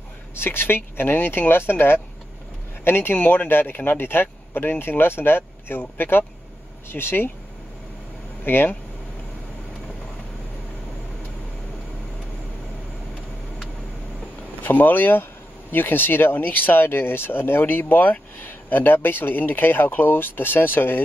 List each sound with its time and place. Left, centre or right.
0.4 s a man's voice: left
8.5 s a man's voice: left
14.6 s a man's voice: left